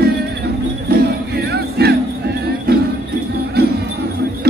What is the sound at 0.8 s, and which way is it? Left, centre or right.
Crowd, right.